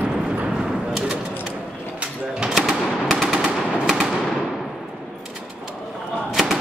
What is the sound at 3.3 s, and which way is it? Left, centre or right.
Machine gun, centre.